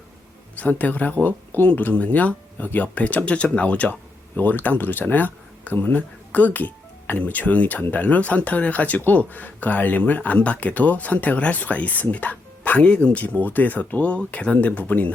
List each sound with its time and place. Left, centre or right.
0.5 s speech: left